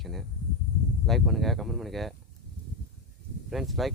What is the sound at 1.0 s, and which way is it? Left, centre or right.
Speech, centre.